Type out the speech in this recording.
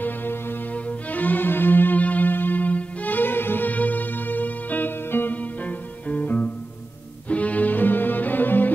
(no speech)